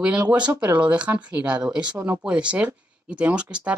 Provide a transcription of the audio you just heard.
Bien el hueso, pero lo dejan girado. Eso no puede ser y tenemos que estar.